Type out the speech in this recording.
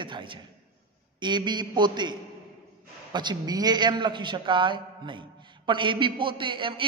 થાય છે? એ બી પોતે, પછી બી એ એમ લખી શકાય નહીં, પણ એ બી પોતે એમ.